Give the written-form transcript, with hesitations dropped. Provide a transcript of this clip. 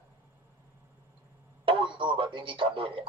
Oyo babengi Kamerhe.